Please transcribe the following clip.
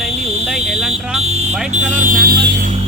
అయింది. Hyundai Elantra, white colour, manual.